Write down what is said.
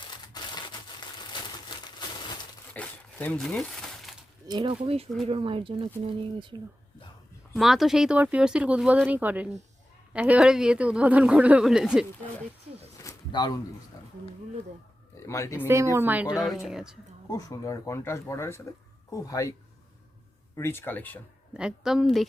Same জিনিস। এরকমই সুবীর ওর মায়ের জন্য কিনে নিয়ে গেছিল। মা তো সেই তোমার পিওর সিল্ক উদ্বোধনই করেনি, একেবারে বিয়েতে উদ্বোধন করবে বলেছে। দারুণ জিনিস, দারুণ। মাল্টি সেম ওর মায়ের জন্য নিয়ে গেছে। খুব সুন্দর কন্ট্রাস্ট বর্ডারের সাথে, খুব high rich collection. একদম। দেখে।